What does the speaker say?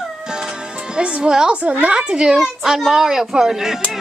This is what also not to do on Mario Party.